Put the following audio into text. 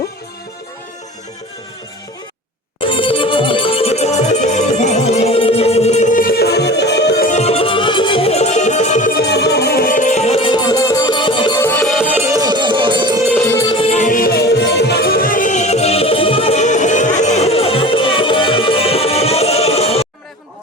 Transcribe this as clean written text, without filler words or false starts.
আমরা এখন।